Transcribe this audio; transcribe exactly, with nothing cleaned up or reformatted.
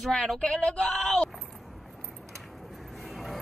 Right, okay, let's go.